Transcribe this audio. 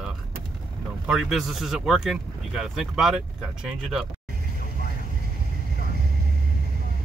You know, part of your business isn't working, you got to think about it, you got to change it up.